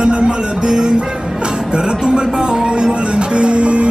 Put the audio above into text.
En el maletín, que retumbe el bajo y Valentín.